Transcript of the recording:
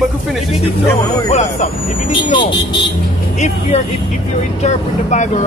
If you didn't know, hold on, stop. If you didn't know, if you interpret the Bible.